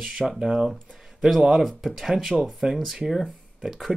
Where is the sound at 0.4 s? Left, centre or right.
Centre.